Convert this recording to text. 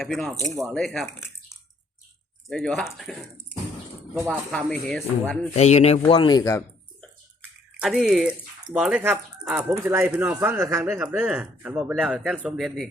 พี่น้องผมบอกเลยครับ เดี๋ยวๆเพราะว่าพระมเหสวน แต่อยู่ในพวงนี่ก็ อันนี้บอกเลยครับผมจะไล่พี่น้องฟังกันครั้งเด้อครับเด้ออันบอกไปแล้วแจ้งสมเด็จนี่